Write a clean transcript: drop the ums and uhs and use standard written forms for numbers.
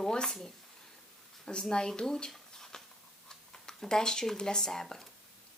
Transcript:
Дорослі знайдуть дещо й для себе.